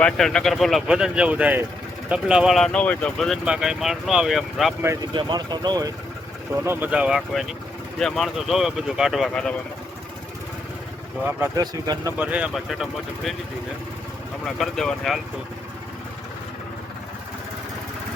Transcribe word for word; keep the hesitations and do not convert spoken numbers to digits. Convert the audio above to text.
પાછળ નકર પેલા ભજન જેવું થાય. તબલા વાળા ન હોય તો ભજનમાં કઈ માણસ ન આવે એમ. રાપમાં બે માણસો ન હોય તો ન મજા આવે હાંકવાની. બે માણસો જોવે બધું કાઢવા કાઢવામાં. તો આપણા દસ વીઘાનો નંબર છે, એમાં છેટા મોસમ લઈ લીધી છે, હમણાં કરી દેવાની હાલતું.